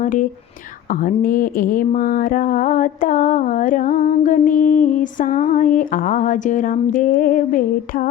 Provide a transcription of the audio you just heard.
રે. અને એ મારા તારંગની સાંયે આજ રામદેવ બેઠા.